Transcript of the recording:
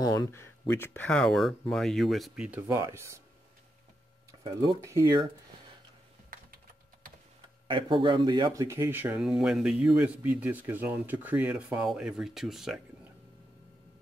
On, which power my USB device. If I looked here, I programmed the application when the USB disk is on to create a file every 2 seconds.